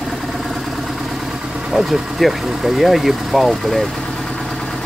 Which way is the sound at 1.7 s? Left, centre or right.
Centre.